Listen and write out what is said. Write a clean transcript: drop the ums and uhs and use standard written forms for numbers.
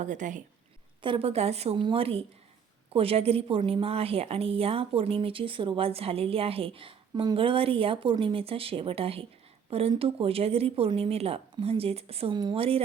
स्वागत आहे. तर बघा, सोमवारी कोजागिरी पौर्णिमा आहे आणि या पौर्णिमेची सुरुवात झालेली आहे. मंगळवारी या पौर्णिमेचा शेवट आहे. परंतु कोजागिरी पौर्णिमेला म्हणजेच सोमवारी.